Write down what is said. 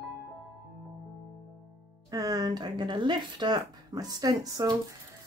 And I'm going to lift up my stencil.